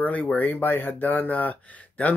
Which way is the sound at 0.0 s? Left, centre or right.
Left.